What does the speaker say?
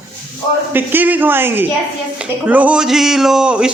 और टिक्की भी खवाएंगी? यस, देखो। लो जी लो। इस।